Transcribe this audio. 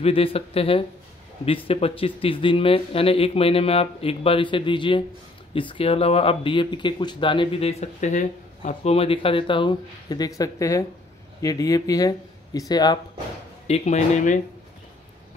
भी दे सकते हैं। 20 से 25-30 दिन में, यानी एक महीने में आप एक बार इसे दीजिए। इसके अलावा आप डीएपी के कुछ दाने भी दे सकते हैं। आपको मैं दिखा देता हूँ, ये देख सकते हैं, ये डीएपी है। इसे आप एक महीने में।